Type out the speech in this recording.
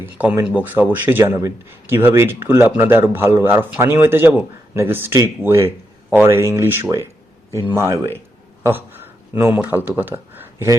Comment বক্সে অবশ্যই জানাবেন কিভাবে এডিট করলে আপনাদের আরও ভালো, আরও ফানি ওয়েতে যাবো নাকি strict way or English way, in my way. Oh, no more ফালতু কথা। এখানে।